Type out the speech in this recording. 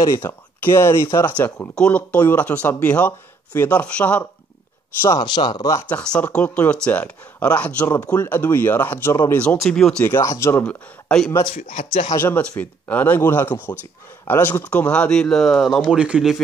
كارثة كارثة راح تكون، كل الطيور راح تصاب بها في ظرف شهر شهر شهر، راح تخسر كل الطيور تاعك. راح تجرب كل الأدوية، راح تجرب les antibiotiques، راح تجرب اي ما تفيد، حتى حاجة ما تفيد. أنا نقولها لكم خوتي، علاش قلت لكم هذه la molécule اللي.